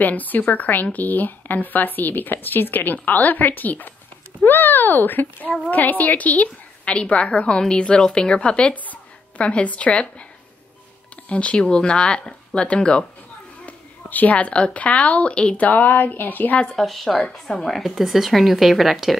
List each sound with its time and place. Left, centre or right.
0.0 s a woman's voice: left
11.2 s a woman's voice: left
16.7 s a woman's voice: centre